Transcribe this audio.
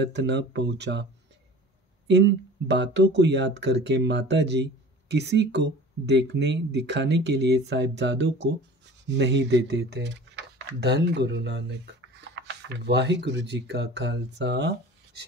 न पहुंचा। इन बातों को याद करके माताजी किसी को देखने दिखाने के लिए साहिबजादों को नहीं देते थे। धन गुरु नानक। वाहिगुरु जी का खालसा।